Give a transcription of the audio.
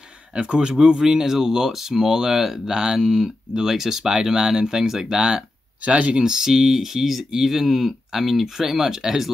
And of course, Wolverine is a lot smaller than the likes of Spider-Man and things like that. So as you can see, he's even, I mean, he pretty much is